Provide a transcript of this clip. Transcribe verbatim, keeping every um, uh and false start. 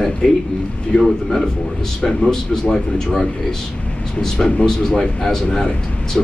That Aiden, if you go with the metaphor, has spent most of his life in a drug haze. He's been spent most of his life as an addict. So.